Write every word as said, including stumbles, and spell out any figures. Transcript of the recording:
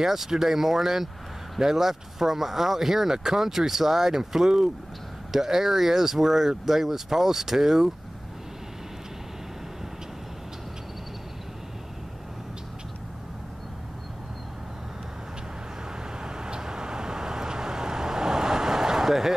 Yesterday morning, they left from out here in the countryside and flew to areas where they was supposed to. To hit.